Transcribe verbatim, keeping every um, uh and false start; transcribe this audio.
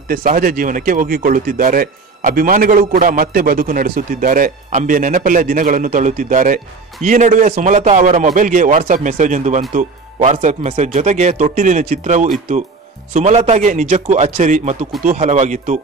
ಮತ್ತೆ ಸಹಜ ಜೀವನಕ್ಕೆ ಒಗ್ಗಿಕೊಳ್ಳುತ್ತಿದ್ದಾರೆ. ಅಭಿಮಾನಿಗಳು ಕೂಡ ಮತ್ತೆ ಬದುಕು ನಡೆಸುತ್ತಿದ್ದಾರೆ. ಅಂಬಿಯ ನೆನಪಲ್ಲೇ ದಿನಗಳನ್ನು ತಳ್ಳುತ್ತಿದ್ದಾರೆ. ಈ ನಡುವೆ ಸುಮಲತಾ ಅವರ ಮೊಬೈಲ್ಗೆ ವಾಟ್ಸ್ಆಪ್ ಮೆಸೇಜ್ ಒಂದು ಬಂತು. ವಾಟ್ಸ್ಆಪ್ ಮೆಸೇಜ್ ಜೊತೆಗೆ ತೊಟ್ಟಿಲಿನ ಚಿತ್ರವೂ ಇತ್ತು. ಸುಮಲತಾಗೆ ನಿಜಕ್ಕೂ ಅಚ್ಚರಿ ಮತ್ತು ಕುತೂಹಲವಾಗಿತ್ತು.